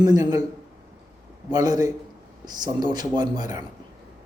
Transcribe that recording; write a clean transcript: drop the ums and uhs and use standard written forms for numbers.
ഇന്ന് ഞങ്ങൾ വളരെ സന്തോഷവാന്മാരാണ്.